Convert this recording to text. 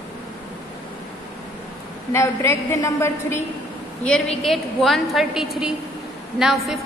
Now drag the number 3. Here we get 133. Now